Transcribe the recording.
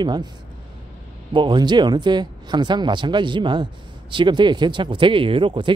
뭐 언제 어느 때 항상 마찬가지지만 지금 되게 괜찮고 되게 여유롭고 되게.